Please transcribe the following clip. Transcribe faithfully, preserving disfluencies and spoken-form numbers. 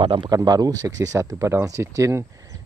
Padang Pekanbaru, seksi satu Padang Sicin.